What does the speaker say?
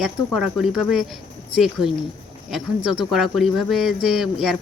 এত কড়াকড়িভাবে চেক হয়নি। এখন যত কড়াকড়িভাবে যে।